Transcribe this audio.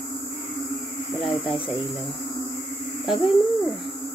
Malayo tayo sa ilaw. Tagay mo.